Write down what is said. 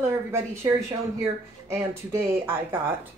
Hello everybody, Sherry Schoen here, and today I got